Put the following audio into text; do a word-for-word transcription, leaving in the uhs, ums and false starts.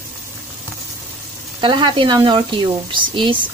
Kalahati ng Knorr cubes is